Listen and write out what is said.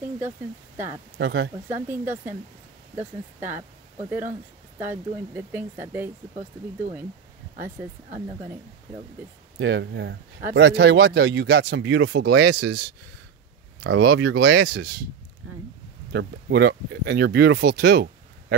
Doesn't stop. Okay. Or something doesn't stop, or they don't start doing the things that they're supposed to be doing, I says, I'm not gonna put up with this. Yeah. But I tell you what, though, you got some beautiful glasses. I love your glasses. And you're beautiful too.